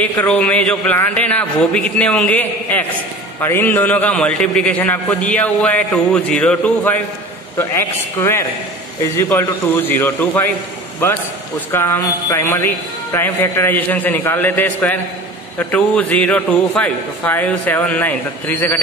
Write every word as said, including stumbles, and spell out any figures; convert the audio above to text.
एक रो में जो प्लांट है ना वो भी कितने होंगे, एक्स, और इन दोनों का मल्टीप्लिकेशन आपको दिया हुआ है to zero to five, तो x square is equal to two zero two five. बस उसका हम primary prime factorisation से निकाल लेते हैं स्क्वायर, तो to zero to five तो five seven nine, तो थ्री से कटे।